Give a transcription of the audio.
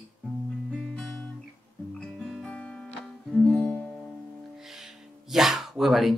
Ya, webale.